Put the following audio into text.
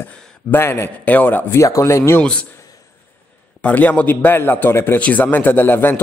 Bene, e ora via con le news. Parliamo di Bellator e precisamente dell'evento